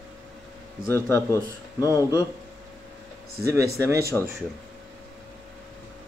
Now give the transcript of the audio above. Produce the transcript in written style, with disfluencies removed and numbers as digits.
Zırtapoz. Ne oldu? Sizi beslemeye çalışıyorum.